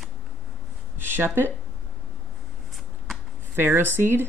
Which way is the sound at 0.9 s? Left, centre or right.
Right.